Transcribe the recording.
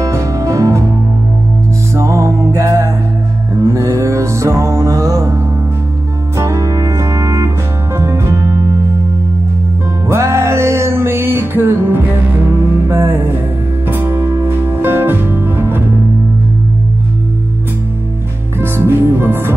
To some guy in Arizona. Why didn't me couldn't get them back? 'Cause we were